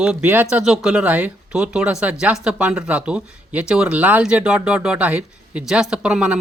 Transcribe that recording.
तो बियाचा जो कलर आहे तो थोडासा जास्त पांढरा राहतो. याच्यावर लाल जे dot dot dot आहेत हे जास्त प्रमाणामध्ये.